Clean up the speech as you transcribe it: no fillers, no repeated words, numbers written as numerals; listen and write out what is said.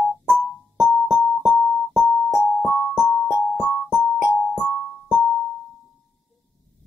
(no speech)